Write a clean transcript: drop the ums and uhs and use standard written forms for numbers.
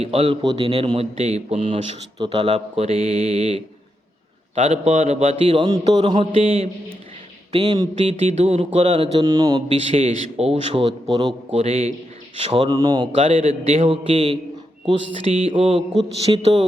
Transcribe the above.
অল্প দিনের মধ্যেই পূর্ণ সুস্থতা লাভ করে। তারপর বাতির অন্তর হতে প্রেম প্রীতি দূর করার জন্য বিশেষ ঔষধ প্রয়োগ করে স্বর্ণকারের দেহকে কুশ্রী ও কুৎসিত।